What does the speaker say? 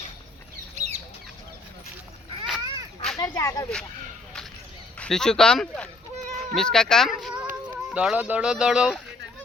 આગળ જા, આગળ બેટા. રીશુ કમ, મિસકા કમ, દોડો દોડો દોડો.